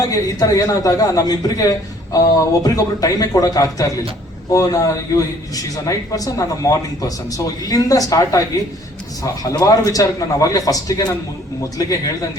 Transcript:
ಹಾಗೆ ಈ ತರ ಏನಾದಾಗ ನಮ್ಮಿಬ್ರಿಗೆ ಒಬ್ರಿಗೊಬ್ರು ಟೈಮೇ ಕೊಡಕ್ ಆಗ್ತಾ ಇರ್ಲಿಲ್ಲ. ಓ, she's a night person, ನಾನು morning person. So ಇಲ್ಲಿಂದ ಸ್ಟಾರ್ಟ್ ಆಗಿ ಹಲವಾರು ವಿಚಾರಕ್ಕೆ ನಾನು ಅವಾಗಲೇ ಫಸ್ಟಿಗೆ ನಾನು ಮೊದಲಿಗೆ ಹೇಳ್ದಂಗೆ.